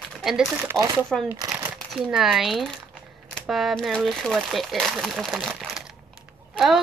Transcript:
And this is also from Tinay, but I'm not really sure what it is. Let me open it. Oh,